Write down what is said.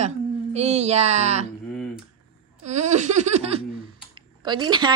Y da. Coi tiếng.